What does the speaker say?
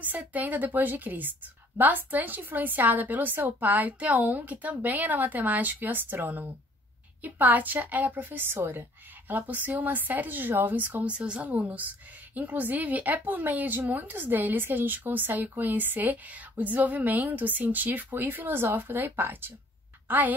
70 depois de Cristo. Bastante influenciada pelo seu pai, Theon, que também era matemático e astrônomo. Hipátia era professora. Ela possuía uma série de jovens como seus alunos. Inclusive, é por meio de muitos deles que a gente consegue conhecer o desenvolvimento científico e filosófico da Hipátia. A